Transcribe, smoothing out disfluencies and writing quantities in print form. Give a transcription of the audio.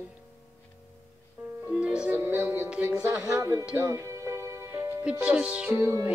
And there's a million things I haven't done, but just you.